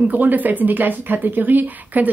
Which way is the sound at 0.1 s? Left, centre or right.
Right.